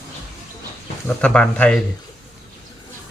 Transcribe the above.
รัฐบาลไทยดิ